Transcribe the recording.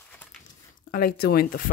I like doing the